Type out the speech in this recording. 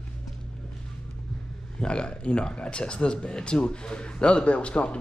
I got to test this bed too. The other bed was comfortable.